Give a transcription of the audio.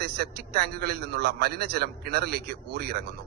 Septic ടാങ്കുകളിൽ നിന്നുള്ള മലിനജലം കിണറിലേക്ക് ഊറിയിറങ്ങുന്നു.